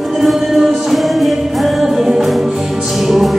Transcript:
W drodze do siebie pamięć.